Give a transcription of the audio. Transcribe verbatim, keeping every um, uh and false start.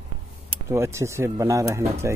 तो अच्छे से बना रहना चाहिए।